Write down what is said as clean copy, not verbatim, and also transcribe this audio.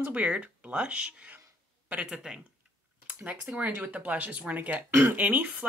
Weird, blush, but it's a thing. Next thing we're gonna do with the blush is we're gonna get any